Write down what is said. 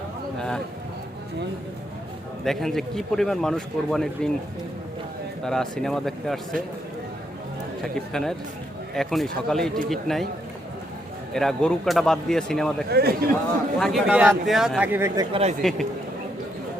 দেখেন যে কি পরিমাণ মানুষ কোরবানির দিন তারা সিনেমা দেখতে আসছে শাকিব খানের। এখনই সকালেই টিকিট নাই, এরা গরু কাটা বাদ দিয়ে সিনেমা দেখতে এসে পড়ছে।